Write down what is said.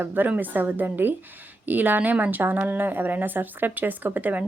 ఎవ్వరూ మిస్ అవ్వద్దండి. ఇలానే మన ఛానల్ను ఎవరైనా సబ్స్క్రైబ్ చేసుకోకపోతే వెంటనే.